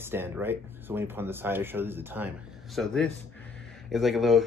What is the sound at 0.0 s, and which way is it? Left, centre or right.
Speech, centre.